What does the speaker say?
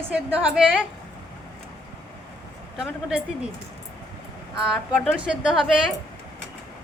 সেদ্ধ হবে, টমেটো কোটা এতে দিয়ে দিই। আর পটল সেদ্ধ হবে।